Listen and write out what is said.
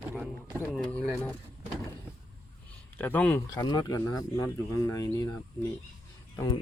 มันขึ้นอย่างนี้เลยนะครับ แต่ต้องขันน็อตก่อนนะครับน็อตอยู่ข้างในนี้นะครับ นี่ ต้อง